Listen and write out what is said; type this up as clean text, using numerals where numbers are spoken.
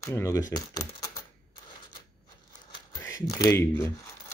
Miren lo que es esto. Es increíble.